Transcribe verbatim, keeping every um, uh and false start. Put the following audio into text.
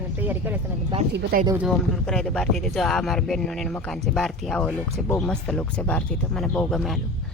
તૈયારી કરે છે. અને બહારથી બતાવી દઉં, જો આમ ટૂર કરાવી દઉં બહારથી. જો આ મારા બેનનું ને એનું મકાન છે. બહારથી આવો લુક છે, બહુ મસ્ત લુક છે બહારથી તો. મને બહુ ગમે આ લુક.